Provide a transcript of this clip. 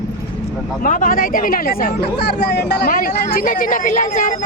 మా బాధ అయితే వినాలి సార్. మరి చిన్న చిన్న పిల్లలు సార్.